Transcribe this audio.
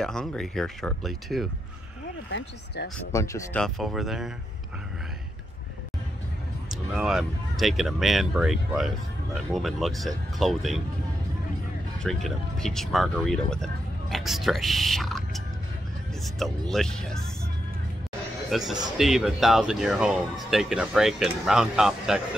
Get hungry here shortly too. I have a bunch of stuff. A bunch of stuff over there. All right. Well, now I'm taking a man break while my woman looks at clothing. Drinking a peach margarita with an extra shot. It's delicious. This is Steve at Thousand Year Homes taking a break in Round Top, Texas.